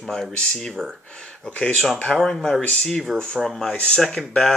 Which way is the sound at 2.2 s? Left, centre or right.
Centre.